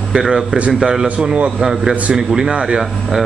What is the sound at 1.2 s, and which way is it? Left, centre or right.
Speech, right.